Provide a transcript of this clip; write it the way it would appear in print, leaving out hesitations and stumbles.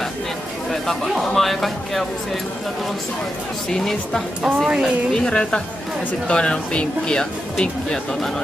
Niin rupeaa tapahtumaan ja kaikkea uusia juttuja tulossa. Sinistä ja sitten vihreätä ja sitten toinen on pinkki ja.